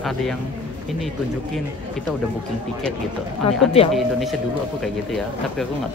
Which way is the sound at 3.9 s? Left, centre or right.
Centre.